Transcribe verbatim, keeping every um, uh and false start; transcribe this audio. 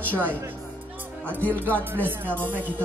Try. Until God bless me, I'm gonna make it.